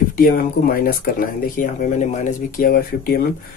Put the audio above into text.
50 mm को minus करना है। देखिए यहाँ पे मैंने माइनस भी किया हुआ है 50 mm।